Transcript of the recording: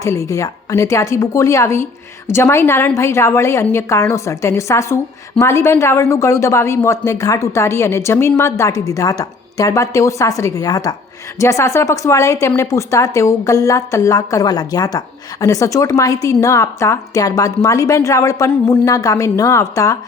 લઈ ગયા અને ત્યાંથી બુકોલી આવી જમાઈ નારાયણભાઈ રાવળે અન્ય કારણોસર તેની સાસુ માલીબેન રાવળનું ગળું દબાવી મોતને ઘાટ ઉતારી અને જમીનમાં દાટી દીધા હતા. ત્યારબાદ તેઓ સાસરે ગયા હતા, જ્યાં સાસરા પક્ષવાળાએ તેમને પૂછતા તેઓ ગલ્લા તલ્લા કરવા લાગ્યા હતા અને સચોટ માહિતી ન આપતા ત્યારબાદ માલીબેન રાવળ પણ મુન્ના ગામે ન આવતા.